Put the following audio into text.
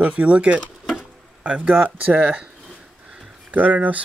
So if you look at, I've got enough